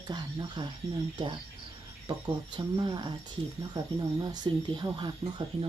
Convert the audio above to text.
การเนาะค่ะ เนื่องจาก ประกอบสัมมาอาชีพเนาะค่ะพี่น้องเนาะสิ่งที่เฮาฮักเนาะค่ะพี่น้อง